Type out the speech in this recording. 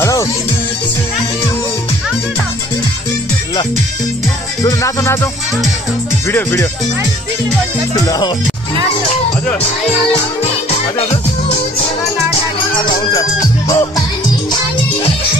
Hello ल लु नाचौँ नाचौँ, video video. ल हजुर हजुर हजुर, हुन्छ।